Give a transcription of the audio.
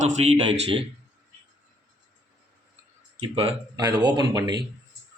Free heat ஆயிடுச்சு. இப்போ நான் இதை ஓப்பன் பண்ணி.